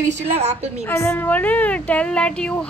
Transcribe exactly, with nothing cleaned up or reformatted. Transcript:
We still have Apple memes. And I'm gonna tell that you.